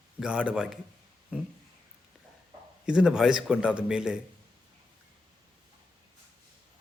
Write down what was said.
ಗಾಢವಾಗಿ. ಇದನ್ನು ಭಾವಿಸಿಕೊಂಡಾದ ಮೇಲೆ.